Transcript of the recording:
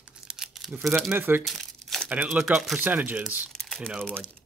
Look for that mythic. I didn't look up percentages, you know, like.